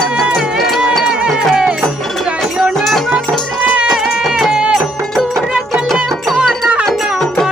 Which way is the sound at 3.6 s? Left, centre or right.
Right.